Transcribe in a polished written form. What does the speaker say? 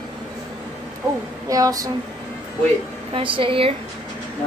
Oh, hey, Austin. Wait. Can I sit here? No.